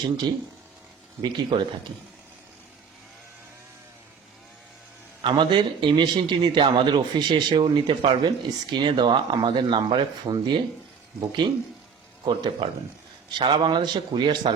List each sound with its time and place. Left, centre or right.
1.2 s speech: right
5.2 s a man's voice: right
8.4 s speech: right